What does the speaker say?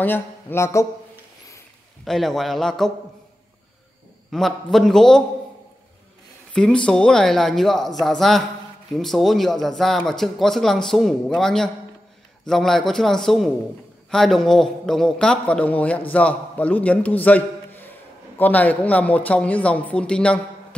Nhé, la cốc. Đây là gọi là la cốc. Mặt vân gỗ. Phím số này là nhựa giả da, phím số nhựa giả da mà có chức năng số ngủ các bác nhé. Dòng này có chức năng số ngủ, hai đồng hồ, đồng hồ cáp và đồng hồ hẹn giờ và nút nhấn thu dây. Con này cũng là một trong những dòng full tính năng.